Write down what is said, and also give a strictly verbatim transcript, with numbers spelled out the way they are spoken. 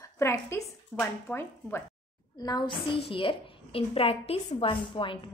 Practice one point one. Now see here, in practice one point.